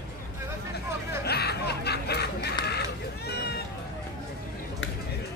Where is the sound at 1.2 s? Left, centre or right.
Left.